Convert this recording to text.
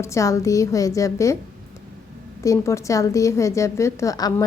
চাল দিয়ে হয়ে যাবে, 3 পট চাল দিয়ে হয়ে যাবে। তো আম্মা।